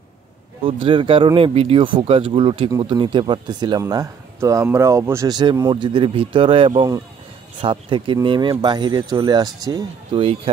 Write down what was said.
রৌদ্রের কারণে ভিডিও ফোকাসগুলো ঠিকমতো নিতে পারতেছিলাম না। তো আমরা অবশেষে মসজিদের ভিতরে এবং ছাদ থেকে নেমে বাহিরে চলে আসছি। তো এইখানে।